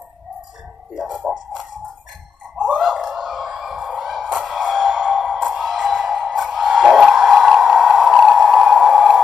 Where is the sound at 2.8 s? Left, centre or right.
Centre.